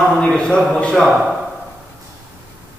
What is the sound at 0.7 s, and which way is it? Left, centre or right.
Speech, centre.